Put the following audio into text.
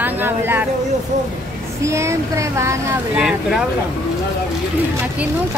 Van a hablar. Siempre van a hablar. Siempre hablan. Aquí nunca.